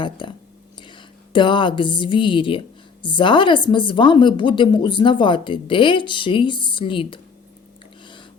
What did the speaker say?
Так, звірі. Зараз ми з вами будемо узнавати, де чий слід.